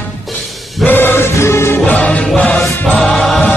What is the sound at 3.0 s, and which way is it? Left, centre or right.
Music, centre.